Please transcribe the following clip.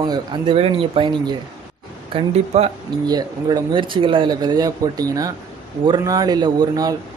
அந்த வேலை நீங்கள் பயணிங்க. கண்டிப்பாக நீங்கள் உங்களோட முயற்சிகளை அதில் விதையாக போட்டிங்கன்னா ஒரு நாள் இல்லை ஒரு நாள்.